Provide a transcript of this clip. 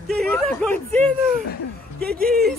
Que que tá acontecendo? Que que é isso?